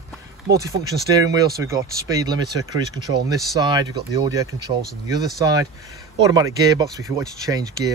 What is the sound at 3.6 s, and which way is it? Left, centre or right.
Speech, centre.